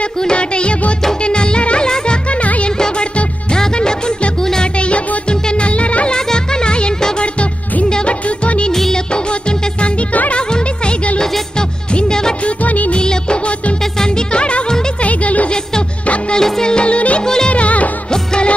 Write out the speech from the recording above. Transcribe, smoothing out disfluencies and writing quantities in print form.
నాటయ్యబోతుంటే నల్లరాల దాకా నా ఎంట పడతావు. నాగన్న కుంట్లకు నాటయ్యబోతుంటే నల్లరాల దాకా నా ఎంట పడతావు. బిందె పట్టుకొని నీళ్లకు పోతుంటే సంధి కాడ ఉండి సైగలు చేస్తావు. బిందె పట్టుకొని నీళ్లకు పోతుంటే సంధి కాడ ఉండి సైగలు చేస్తావు. అక్కలు సెల్లలు నీకులేరా ఒక్కల.